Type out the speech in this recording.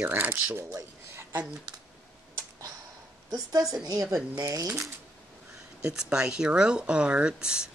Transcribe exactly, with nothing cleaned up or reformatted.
Actually. And this doesn't have a name. It's by Hero Arts.